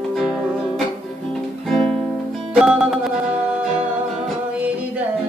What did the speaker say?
Bana yeniden.